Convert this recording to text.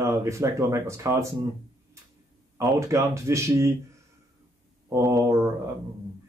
Reflector Magnus Carlsen outgunned Vishy, or